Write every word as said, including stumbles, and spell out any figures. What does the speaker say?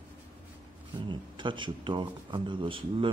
And a touch of dark under this limb.